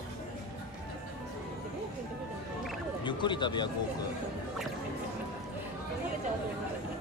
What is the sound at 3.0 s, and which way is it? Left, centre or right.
Speech, centre.